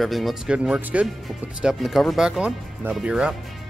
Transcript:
Everything looks good and works good. We'll put the step and the cover back on, and that'll be a wrap.